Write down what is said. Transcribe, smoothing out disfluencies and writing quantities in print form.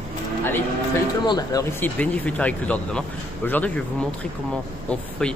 Allez, salut tout le monde. Alors ici Benji, futur agriculteur de demain. Aujourd'hui, je vais vous montrer comment on fait.